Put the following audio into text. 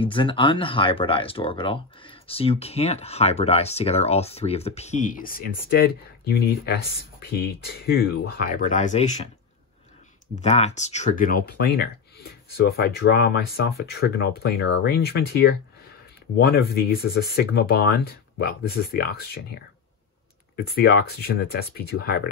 Needs an unhybridized orbital, so you can't hybridize together all three of the P's. Instead, you need sp2 hybridization. That's trigonal planar. So if I draw myself a trigonal planar arrangement here, one of these is a sigma bond. Well, this is the oxygen here. It's the oxygen that's sp2 hybridized.